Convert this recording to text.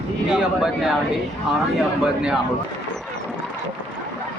मी अंबज्ञ आहे, आम्ही अंबज्ञ आहोत.